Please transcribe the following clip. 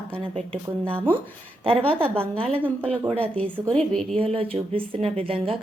పక్కన పెట్టుకుందాము. తర్వాత బంగాళదుంపలు కూడా తీసుకుని వీడియోలో చూపిస్తున్న విధంగా.